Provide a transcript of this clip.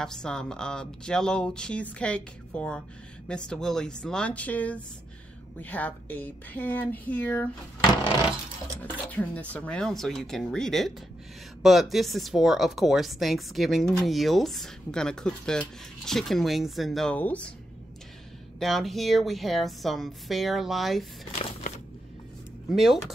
Have some Jello cheesecake for Mr. Willie's lunches. We have a pan here. Let's turn this around so you can read it. But this is for, of course, Thanksgiving meals. I'm going to cook the chicken wings in those. Down here we have some Fairlife milk.